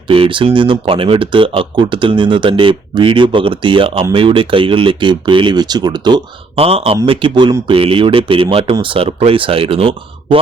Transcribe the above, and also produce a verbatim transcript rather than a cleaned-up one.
പേഴ്സിൽ നിന്നും പണമെടുത്ത് അക്കൂട്ടത്തിൽ നിന്ന് തന്റെ വീഡിയോ പകർത്തിയ അമ്മയുടെ കൈകളിലേക്ക് പേളി വെച്ചു കൊടുത്തു. ആ അമ്മയ്ക്ക് പോലും പേളിയുടെ പെരുമാറ്റം സർപ്രൈസ് ആയിരുന്നു.